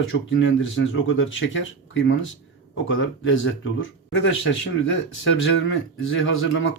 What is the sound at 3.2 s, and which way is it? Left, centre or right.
A man's voice, left.